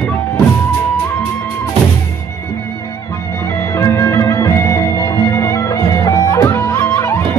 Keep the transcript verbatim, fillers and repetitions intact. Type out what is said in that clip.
(no speech)